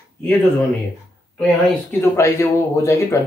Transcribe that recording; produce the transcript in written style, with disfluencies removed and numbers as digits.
ये जो जोन है तो यहाँ इसकी जो प्राइस है वो हो जाएगी।